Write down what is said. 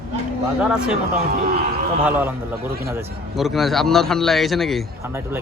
বাজার আছে মোটামুটি তো ভালো, আলহামদুলিল্লাহ। গরু কিনা যাচ্ছে। গরু কেনা আছে। আপনার ঠান্ডা লেগে গেছে নাকি? ঠান্ডা একটু।